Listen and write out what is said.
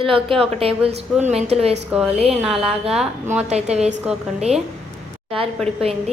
ఇందులోకి 1 table spoon మెంతులు వేసుకోవాలి. నాలాగా మూత అయితే వేసుకోకండి, జారి పడిపోయింది.